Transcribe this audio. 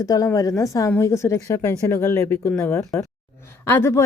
വരുന്ന സാമൂഹിക സുരക്ഷാ പെൻഷനുകൾ ലഭിക്കുന്നവർ, അതുപോലെ.